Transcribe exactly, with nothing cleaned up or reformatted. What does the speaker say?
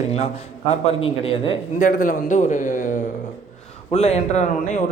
சரிங்களா? Car parking கிடையாது. இந்த இடத்துல வந்து ஒரு உள்ளே என்ட்ரானோடனே ஒரு.